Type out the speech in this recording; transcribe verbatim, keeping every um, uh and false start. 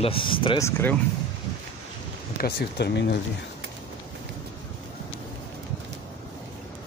Las tres, creo. Casi termina el día.